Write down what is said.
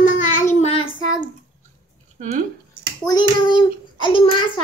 Mga alimasag. Hmm? Huli ng alimasag.